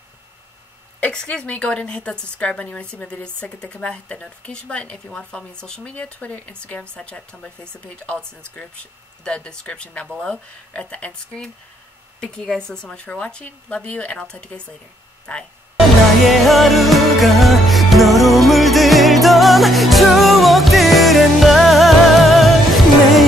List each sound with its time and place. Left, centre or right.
1.0 s a woman's voice: centre
16.3 s music: centre